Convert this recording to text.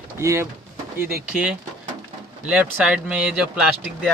ये देखिए left side में ये जो प्लास्टिक दिया।